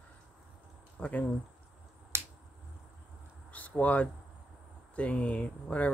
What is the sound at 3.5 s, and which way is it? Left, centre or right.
Speech, left.